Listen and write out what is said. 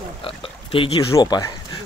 Впереди жопа.